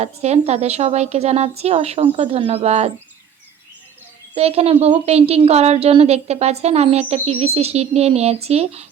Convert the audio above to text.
আছেন তাদের সবাইকে জানাচ্ছি অসংখ্য ধন্যবাদ। তো এখানে বহু পেন্টিং করার জন্য দেখতে পাচ্ছেন আমি একটা পিভিসি শিট নিয়ে নিয়েছি।